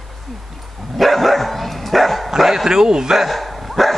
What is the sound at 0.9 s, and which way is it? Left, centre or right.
Dog, centre.